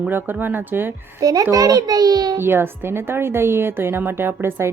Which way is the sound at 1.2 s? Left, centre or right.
Right.